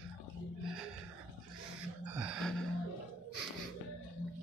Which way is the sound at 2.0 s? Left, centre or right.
Centre.